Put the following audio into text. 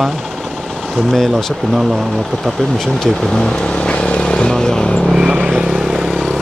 Tụi mẹ là sắp nó là bắt tập với mình sinh chế của nó.